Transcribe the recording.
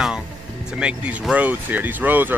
To make these roads here. These roads are